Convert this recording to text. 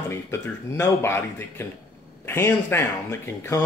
But there's nobody that can, hands down, that can come.